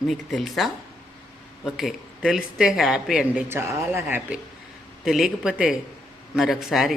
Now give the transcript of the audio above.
మీకు తెలుసా? ఓకే, తెలిస్తే హ్యాపీ అండి, చాలా హ్యాపీ. తెలియకపోతే మరొకసారి.